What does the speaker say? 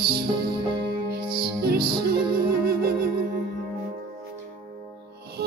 잊을 수는.